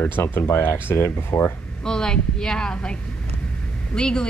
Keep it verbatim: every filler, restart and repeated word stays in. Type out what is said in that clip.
Something by accident before. Well, like, yeah, like legally.